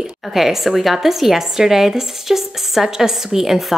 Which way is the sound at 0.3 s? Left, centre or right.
Centre.